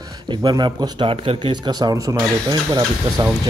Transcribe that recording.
एक बार मैं आपको स्टार्ट करके इसका साउंड सुना देता हूँ, एक बार आप इसका साउंड।